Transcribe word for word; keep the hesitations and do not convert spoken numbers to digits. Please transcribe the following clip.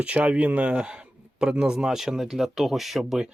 Хоча він предназначений для того, щоб